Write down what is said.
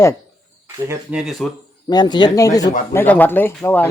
ก จะเฮ็ดใหญ่ที่สุด แม่นสิเฮ็ดใหญ่ที่สุดในจังหวัดเลยเราว่า